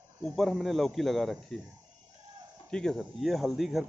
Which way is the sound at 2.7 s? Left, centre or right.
Centre.